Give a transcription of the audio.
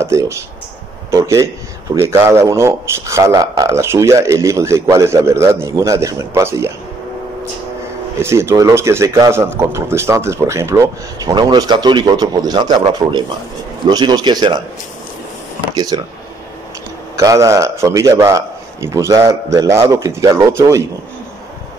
Ateos. ¿Por qué? Porque cada uno jala a la suya, el hijo dice, ¿cuál es la verdad? Ninguna, déjame en paz y ya. Sí, entonces los que se casan con protestantes, por ejemplo, si uno es católico, otro protestante, habrá problema. ¿Los hijos qué serán? ¿Qué serán? Cada familia va a impulsar de lado, criticar al otro y...